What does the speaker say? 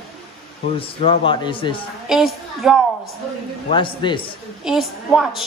Whose robot is this? It's yours. What's this? It's watch.